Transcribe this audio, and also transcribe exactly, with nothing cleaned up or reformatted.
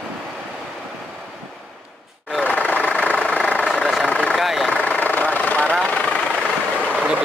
Sudah Santika ya, arah Jepara. Ini.